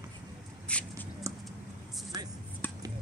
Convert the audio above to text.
Nice.